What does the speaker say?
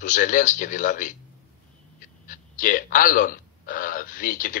Του Ζελένσκι δηλαδή, και άλλων διοικητικών.